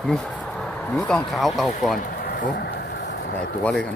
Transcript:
หนูต้องขาวเขาก่อน โอ้ ได้ตัวเลยครับ